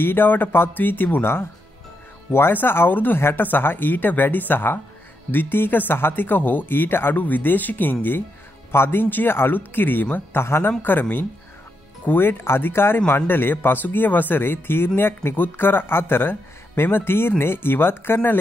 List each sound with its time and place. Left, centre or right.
0.0 s speech: left
1.2 s speech: left
2.5 s speech: left
10.4 s speech: left
10.8 s speech: left